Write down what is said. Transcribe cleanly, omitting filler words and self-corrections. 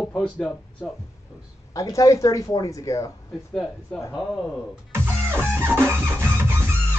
Post dub. So I can tell you 34 needs to go. It's that. Oh.